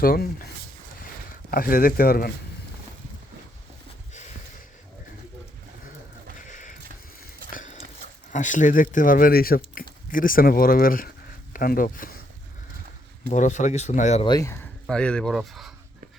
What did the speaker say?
আসলে দেখতে পারবেন, আসলে দেখতে পারবেন এইসব খ্রিস্টান বরফের তাণ্ডব। বরফ ছাড়া কিছু নাই আর ভাই, নাই বরফ।